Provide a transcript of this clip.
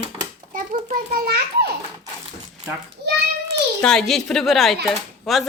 Та поприбирати? Так. Я вмію. Так, йдіть прибирайте. Вас.